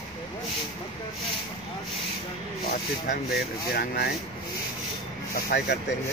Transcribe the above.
पारसी धर्म वीरांगनाएं सफाई करते हुए।